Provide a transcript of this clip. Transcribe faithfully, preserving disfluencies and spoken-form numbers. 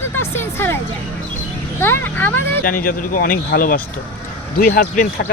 তার সেন্স হারায় যায়। ধরেন আমাদের জানি যতটুকু অনেক ভালোবাসতো, দুই হাজবেন্ড থাকা।